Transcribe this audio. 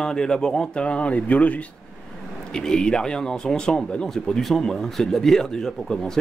Les laborantins, les biologistes. Et bien, il n'a rien dans son sang. Ben non, c'est pas du sang, moi, hein. C'est de la bière déjà pour commencer.